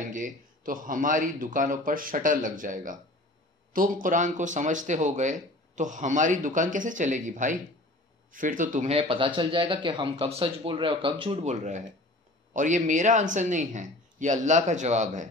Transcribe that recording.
तो हमारी दुकानों पर शटर लग जाएगा। तुम कुरान को समझते हो गए तो हमारी दुकान कैसे चलेगी भाई? फिर तो तुम्हें पता चल जाएगा कि हम कब सच बोल रहे हैं और कब झूठ बोल रहे हैं। और ये मेरा आंसर नहीं है, ये अल्लाह का जवाब है।